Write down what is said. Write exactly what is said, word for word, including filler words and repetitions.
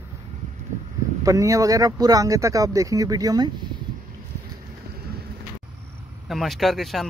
पन्नियाँ वगैरह पूरा आगे तक आप देखेंगे वीडियो में। नमस्कार किसान।